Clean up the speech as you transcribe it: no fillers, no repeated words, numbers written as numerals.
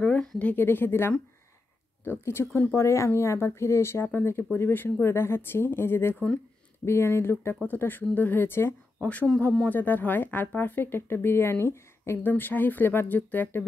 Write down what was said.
ঢেকে রেখে দিলাম। তো কিছুক্ষণ পরে আমি আবার ফিরে এসে আপনাদেরকে পরিবেশন করে দেখাচ্ছি। এই যে দেখুন বিরিয়ানির লুকটা কতটা সুন্দর হয়েছে, অসম্ভব মজাদার হয় আর পারফেক্ট একটা বিরিয়ানি, একদম শাহি ফ্লেভারযুক্ত একটা।